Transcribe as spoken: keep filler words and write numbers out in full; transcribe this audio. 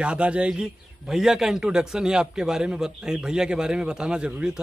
याद आ जाएगी। भैया का इंट्रोडक्शन ही आपके बारे में बत, भैया के बारे में बताना ज़रूरी था।